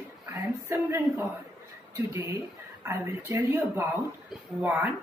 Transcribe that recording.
I am Simran Kaur. Today I will tell you about 1.